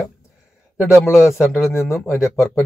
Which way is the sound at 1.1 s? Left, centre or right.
Centre.